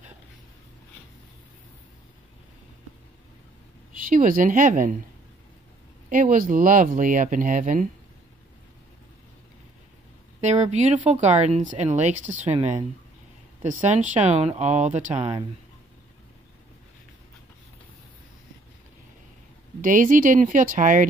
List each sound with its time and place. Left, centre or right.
3.9 s speech: right
6.0 s speech: right
10.4 s speech: right
19.8 s speech: right